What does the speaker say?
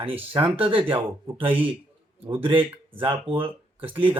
आणि शांततेत यावं. कुठंही उद्रेक, जाळपोळ कसली.